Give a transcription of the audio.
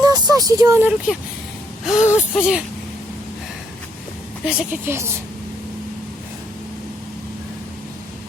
Оса сидела на руке. О, господи. Это пипец.